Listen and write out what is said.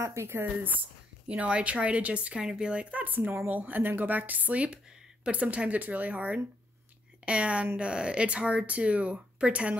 Because, you know, I try to just kind of be like, that's normal, and then go back to sleep. But sometimes it's really hard. And it's hard to pretend.